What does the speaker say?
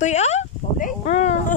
Tuy ah.